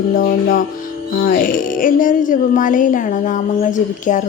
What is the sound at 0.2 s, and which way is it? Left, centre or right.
A woman's voice, left.